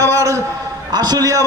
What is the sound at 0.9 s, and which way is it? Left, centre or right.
Speech, right.